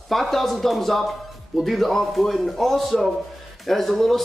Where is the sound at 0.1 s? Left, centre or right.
Centre.